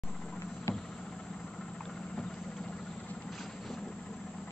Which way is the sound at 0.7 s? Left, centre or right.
Left.